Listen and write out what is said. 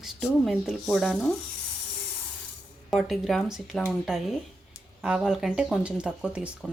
Next మెంతులు కూడాను 40 grams ఇట్లా ఉంటాయి. ఆవాల కంటే కొంచెం తక్కువ తీసుకున్నాను.